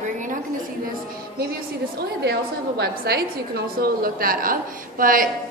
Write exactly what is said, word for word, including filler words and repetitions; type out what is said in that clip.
You're not gonna see this. Maybe you'll see this. Oh yeah, they also have a website, so you can also look that up. But.